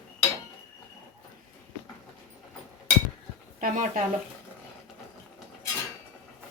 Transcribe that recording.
టమాటాలు.